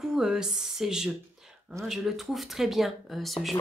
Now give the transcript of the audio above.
Ces jeux. Hein, je le trouve très bien, ce jeu.